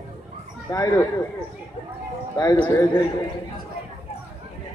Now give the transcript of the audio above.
သားတို့ သားတို့ ဘယ်ချိန်။